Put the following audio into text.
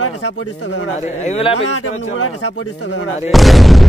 Support ఇస్తావు కదా. అరే 550 నువ్వు కూడా సపోర్ట్ ఇస్తావు కదా. అరే.